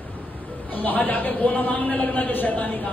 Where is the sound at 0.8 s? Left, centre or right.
Left.